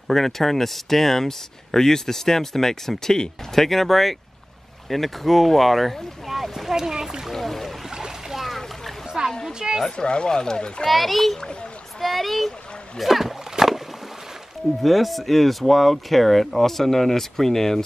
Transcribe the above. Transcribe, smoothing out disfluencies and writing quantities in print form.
We're gonna turn the stems, or use the stems to make some tea. Taking a break in the cool water. Yeah, it's pretty nice and cool. Yeah. Sorry, get yours. That's where I want to live. Ready, steady, yeah. This is wild carrot, also known as Queen Anne's.